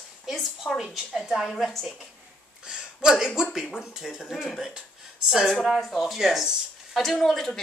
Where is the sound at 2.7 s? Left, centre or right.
Centre.